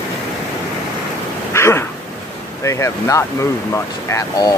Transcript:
They have not moved much at all.